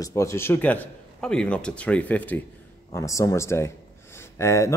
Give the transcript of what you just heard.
But you should get probably even up to 350 on a summer's day.